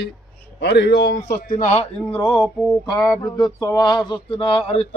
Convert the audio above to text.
हरि ओम स्वस्ति नः इंद्रो पूषा विद्युत्सवाः स्वस्ति नः।